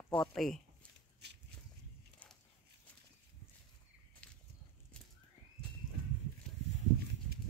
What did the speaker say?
Pote.